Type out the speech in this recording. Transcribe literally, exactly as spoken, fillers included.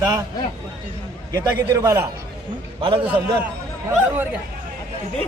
घेता किती रुपयाला? मला तर समजत किती.